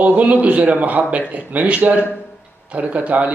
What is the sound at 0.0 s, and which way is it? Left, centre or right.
A man's voice, right.